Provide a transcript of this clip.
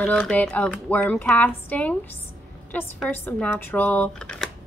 A little bit of worm castings, just for some natural